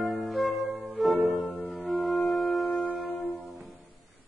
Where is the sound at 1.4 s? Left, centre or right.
Centre.